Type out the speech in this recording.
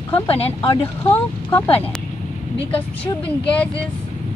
Component or the whole component, because turbine gases.